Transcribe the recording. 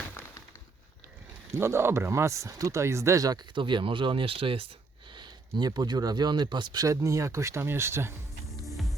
No dobra, mas tutaj zderzak, kto wie, może on jeszcze jest niepodziurawiony, pas przedni jakoś tam jeszcze.